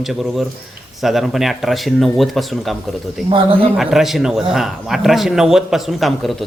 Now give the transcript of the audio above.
बरोबर साधारणपणे 1890 पासून काम करत होते. 1890, हां, 1890 पासून काम करत होते.